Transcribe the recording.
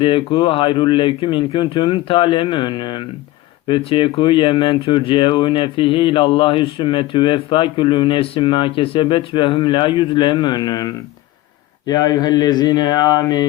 Hayrul leküm in kuntum ta'lemun. Ve teku yemen turceune fihi ilallahi sümme tuveffa kullu nefsin ma kesebet ve hum la yuzlemun. Ya eyyühellezine.